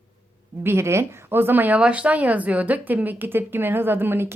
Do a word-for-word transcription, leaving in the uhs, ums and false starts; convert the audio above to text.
birin. O zaman yavaştan yazıyorduk. Demek ki tepkimenin hız adımını iki.